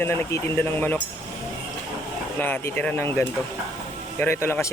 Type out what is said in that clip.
Na nagtitinda ng manok na titira ng ganto. Pero ito lang kasi.